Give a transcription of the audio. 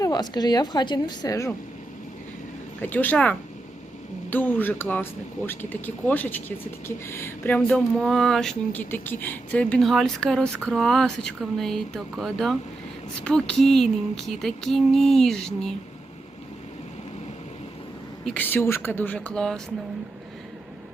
А скажи, я в хаті не всижу. Катюша, дуже класні кошки, такі кошечки, це такі прям домашненькі, такі, це бенгальська розкрасочка в неї така, да? Спокійненькі, такі ніжні. І Ксюшка дуже класна. Вон.